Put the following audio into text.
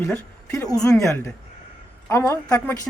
Pil uzun geldi. Ama takmak için